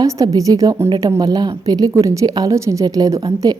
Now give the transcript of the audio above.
కాస్త బిజీగా ఉండటం వల్ల పెళ్లి గురించి ఆలోచించట్లేదు అంతే.